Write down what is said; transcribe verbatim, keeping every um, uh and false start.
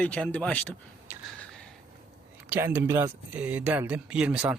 Kendim açtım. Kendim biraz e, deldim. yirmi santim.